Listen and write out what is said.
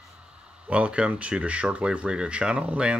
Welcome to the Shortwave Radio channel, and